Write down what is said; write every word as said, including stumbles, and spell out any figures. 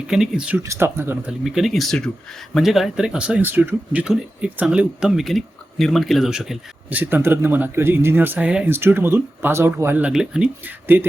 Mechanic इन्स्टिट्यूटची स्थापना करण्यात आली. मेकॅनिक इन्स्टिट्यूट म्हणजे काय, तर एक असं इन्स्टिट्यूट जिथून एक चांगले उत्तम मेकॅनिक निर्माण केलं जाऊ शकेल. जसे तंत्रज्ञ म्हणा किंवा जे इंजिनियर्स आहे, या इन्स्टिट्यूटमधून पास आउट व्हायला लागले आणि ते.